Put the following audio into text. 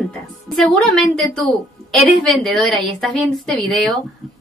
Seguramente tú eres vendedora y estás viendo este video.